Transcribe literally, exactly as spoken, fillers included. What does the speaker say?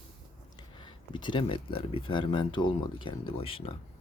Bitiremediler. Bir fermente olmadı kendi başına.